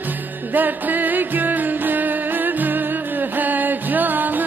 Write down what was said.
Dertli gönlümü heyecanı.